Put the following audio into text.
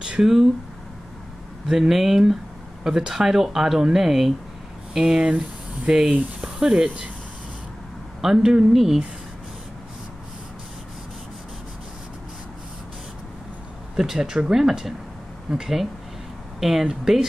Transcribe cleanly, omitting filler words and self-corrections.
To the name or the title Adonay, and they put it underneath the Tetragrammaton, okay? And based